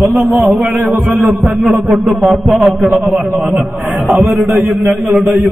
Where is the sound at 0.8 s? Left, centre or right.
Right.